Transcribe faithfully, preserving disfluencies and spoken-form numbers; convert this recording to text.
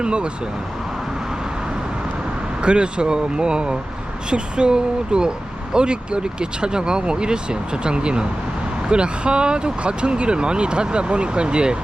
먹었어요. 그래서 뭐 숙소도 어렵게 어렵게 찾아가고 이랬어요, 초창기는. 그래 하도 같은 길을 많이 다니다 보니까 이제.